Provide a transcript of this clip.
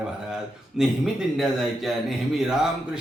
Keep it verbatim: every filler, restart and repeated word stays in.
महाराज. नेहमी दिंड्या जायच्या, नेहमी रामकृष्ण.